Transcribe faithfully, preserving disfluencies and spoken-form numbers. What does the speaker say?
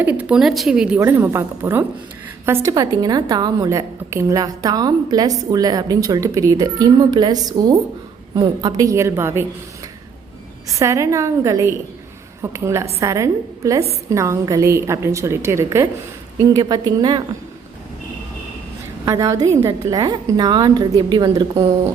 With புணர்ச்சி விதியோடு நம்ம பார்க்க போகிறோம். ஃபஸ்ட்டு பார்த்தீங்கன்னா தாமுல, ஓகேங்களா? தாம் ப்ளஸ் உல அப்படின்னு சொல்லிட்டு பிரியுது. இம்மு ப்ளஸ் உ மு அப்படி இயல்பாவே. சரணாங்களே, ஓகேங்களா? சரண் ப்ளஸ் நாங்களே அப்படின்னு சொல்லிட்டு இருக்குது. இங்கே பார்த்தீங்கன்னா, அதாவது இந்த இடத்துல நான்றது எப்படி வந்திருக்கும்?